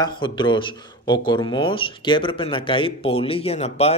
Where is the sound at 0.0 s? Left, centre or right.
Centre.